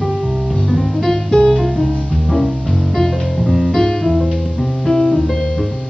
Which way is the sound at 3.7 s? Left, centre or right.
Centre.